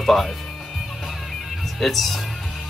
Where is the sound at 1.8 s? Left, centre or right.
Centre.